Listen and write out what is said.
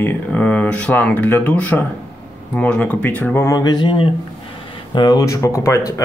Шланг для душа можно купить в любом магазине. Лучше покупать.